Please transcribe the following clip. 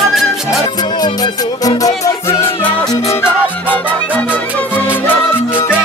Sube, sube, me decías, baja, baja, me decías.